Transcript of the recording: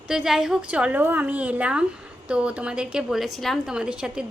তো যাই হোক, চলো আমি এলাম। তো তোমাদেরকে বলেছিলাম তোমাদের সাথে।